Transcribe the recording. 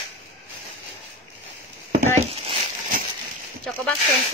Đây, cho các bác xem.